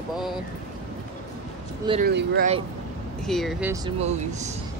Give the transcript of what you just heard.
Boom. Literally right here. Here's the movies.